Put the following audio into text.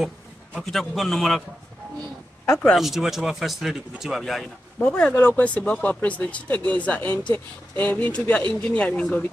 Bakuyita kugonnomolako. Akram. Ekitiibwa ky'obwa First Lady ku bitiibwa by'alina. Bw'oba oyagala okwesimba kwa president, kitegeeza ente ebintu bya engineering.